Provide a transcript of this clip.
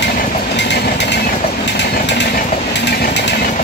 (no speech)